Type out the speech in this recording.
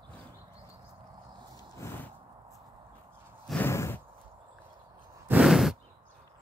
(no speech)